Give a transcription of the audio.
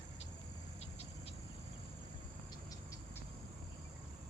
(no speech)